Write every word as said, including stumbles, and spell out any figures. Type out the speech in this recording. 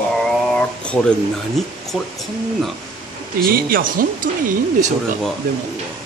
あー、これ何これ、こんな。いいや、本当にいいんでしょうか。これは。でも。